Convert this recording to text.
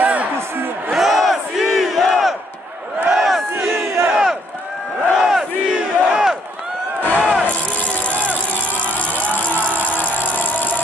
Россия! Россия! Россия!